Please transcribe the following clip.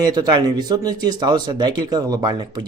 Тотальної відсутності сталося декілька глобальних подій.